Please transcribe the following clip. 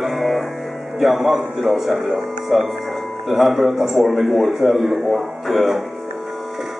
Gammalt idag kände jag. Så att den här började ta form igår kväll och.